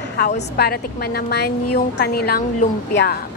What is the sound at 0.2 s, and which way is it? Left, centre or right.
A woman's voice, left.